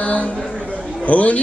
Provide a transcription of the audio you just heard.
Òní.